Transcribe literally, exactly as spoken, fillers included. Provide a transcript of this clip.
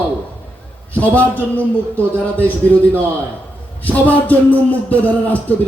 সবার জন্য মুক্ত যারা দেশ বিরোধী নয়, সবার জন্য মুক্ত যারা রাষ্ট্র।